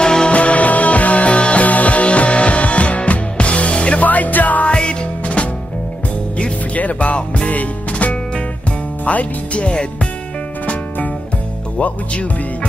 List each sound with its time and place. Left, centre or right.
0.0 s music: left
0.3 s music: left
4.6 s music: left
5.2 s music: left